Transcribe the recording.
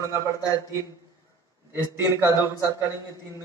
जोड़ना पड़ता है 3, इस 3 का 2 के साथ करेंगे 3।